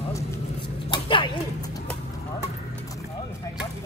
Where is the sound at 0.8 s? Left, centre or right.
Centre.